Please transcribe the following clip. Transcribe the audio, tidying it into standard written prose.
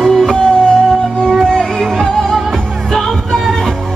Over rainbow. Somebody.